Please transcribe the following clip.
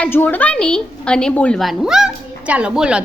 જોડવાની અને બોલવાનું. હા, ચાલો બોલો.